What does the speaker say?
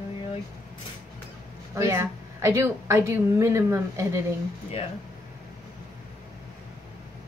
You're like, Oh yeah. I do minimum editing. Yeah.